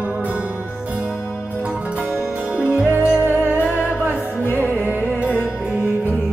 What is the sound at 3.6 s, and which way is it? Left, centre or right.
Music, left.